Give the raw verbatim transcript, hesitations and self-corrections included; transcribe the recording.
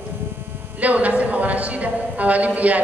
Leo unasema wana shida, hawalipi ada.